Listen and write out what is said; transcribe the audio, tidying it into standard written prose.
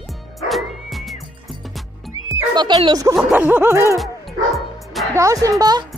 पकड़ लो उसको, पकड़ लो। जाओ सिम्बा।